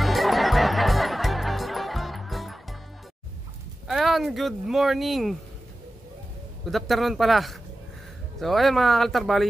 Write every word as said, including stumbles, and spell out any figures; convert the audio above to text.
Ayan, good morning. Good afternoon pala. So ayan mga kaltar, bali.